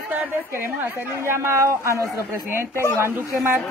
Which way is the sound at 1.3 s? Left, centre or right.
Right.